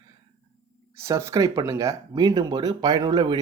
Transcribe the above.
Subscribe பண்ணுங்கள். மீண்டும் ஒரு பயனுள்ள வீடியோ.